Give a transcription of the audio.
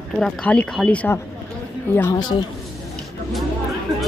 पूरा खाली खाली सा यहाँ से।